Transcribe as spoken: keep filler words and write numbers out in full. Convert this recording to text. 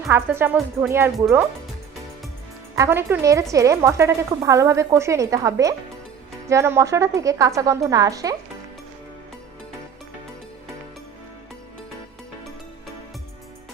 Half চা চামচ ধনিয়ার গুঁড়ো। এখন একটু নেড়ে চেড়ে মশলাটাকে খুব ভালোভাবে কষিয়ে নিতে হবে, যেন মশলাটা থেকে কাঁচা গন্ধ না আসে।